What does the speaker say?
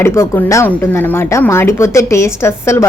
మాడిపోకుండా ఉంటుందన్నమాట. మాడిపోతే టేస్ట్ అస్సలు.